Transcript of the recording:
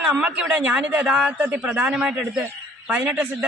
നമുക്കിവിടെ ഞാനിത് യഥാർത്ഥത്തിൽ പ്രധാനമായിട്ടെടുത്ത് 18 സിദ്ധ.